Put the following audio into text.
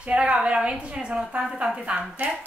Cioè raga, veramente ce ne sono tante tante tante.